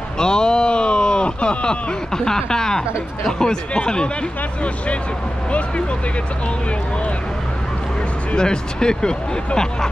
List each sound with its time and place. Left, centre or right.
0.2 s speech: centre
8.4 s speech: centre